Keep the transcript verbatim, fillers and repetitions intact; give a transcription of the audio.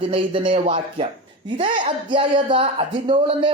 ಹದಿನೈದನೇ ವಾಕ್ಯ. ಇದೇ ಅಧ್ಯಾಯದ ಹದಿನೇಳನೇ.